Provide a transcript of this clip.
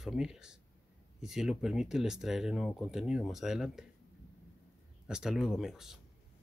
Familias. Y si Él lo permite, les traeré nuevo contenido más adelante. Hasta luego, amigos.